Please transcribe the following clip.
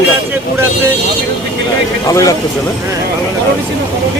আছে, গুড় আছে। ভালোই লাগতেছে না?